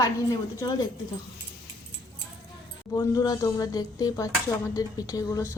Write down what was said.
বানিয়ে নেবো। তো চলো দেখতে থাকো। বন্ধুরা, তোমরা দেখতেই পাচ্ছ আমাদের পিঠেগুলো।